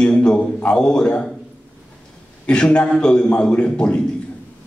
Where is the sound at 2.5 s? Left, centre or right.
Centre.